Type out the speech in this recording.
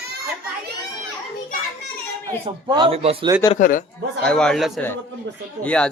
आम्ही बसलोय तर खरं, काय वाढलंच नाही. ही.